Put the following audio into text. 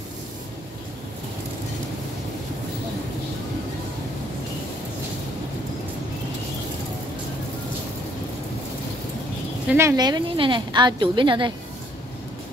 Thế này, lấy bên này này, à, chuối bên đó đây.